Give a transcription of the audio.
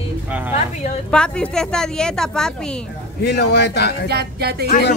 Ajá. Papi, usted está a dieta, papi. Y lo voy a estar. Ya te dije.